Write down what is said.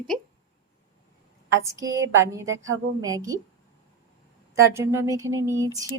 আজকে বানিয়ে দেখাবো ম্যাগি। তার জন্য আমি এখানে নিয়েছি